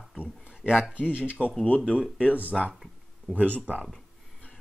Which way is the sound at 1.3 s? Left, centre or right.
Left.